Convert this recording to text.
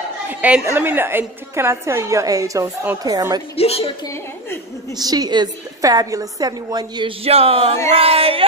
And let me know, and can I tell you your age on camera? You sure can. She is fabulous, 71 years young, right?